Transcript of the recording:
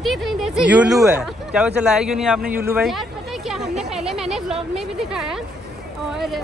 इतनी देर से यूलू है। क्या वो चलाया क्यों नहीं आपने यूलू भाई? यार पता है क्या, हमने पहले मैंने व्लॉग में भी दिखाया और।